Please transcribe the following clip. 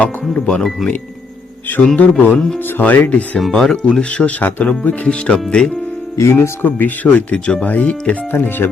অখণ্ড বনভূমি। সুন্দরবন 6 ডিসেম্বর 1997 খ্রিস্টাব্দে ইউনেস্কো বিশ্ব ঐতিহ্যবাহী স্থান হিসেবে।